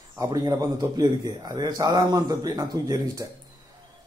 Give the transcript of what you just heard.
அப்படிங்கிறப்ப அந்த தொப்பி எதுக்கு? அது சாதாரணமான தொப்பி, நான் தூக்கி எறிஞ்சிட்டேன்.